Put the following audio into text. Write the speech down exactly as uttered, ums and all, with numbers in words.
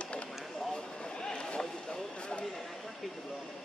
ប្រមាណឧទាហរណ៍ថាមួយរយវីដេអូតើមានអ្នកណាខ្លះគេចម្លង?